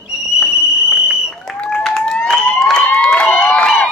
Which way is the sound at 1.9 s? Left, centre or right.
Centre.